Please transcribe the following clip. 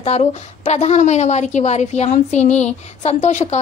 ప్రధానమైన వారికి వారి ఫియాన్సీని సంతోష.